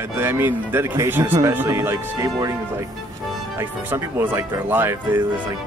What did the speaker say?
I mean, dedication especially, like skateboarding is like for some people it's like their life. It's like.